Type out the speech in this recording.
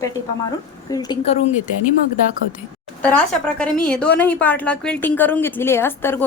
टिपा मारून क्विल्टिंग करून घेते आणि मग दाखवते. तर अशा प्रकारे मी हे दोनही पार्टला क्विल्टिंग करून घेतलेली आहे. अस्तर.